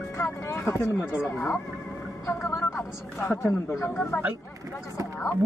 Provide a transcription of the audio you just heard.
카드를 4,000원만 돌라고요? 현금으로 받으신 경우 4,000원 돌라고. 현금 버튼을 눌러주세요.